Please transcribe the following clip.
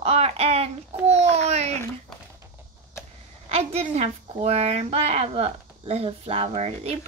Corn. I didn't have corn, but I have a little flower. You